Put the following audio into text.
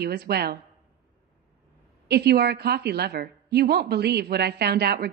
You as well. If you are a coffee lover, you won't believe what I found out.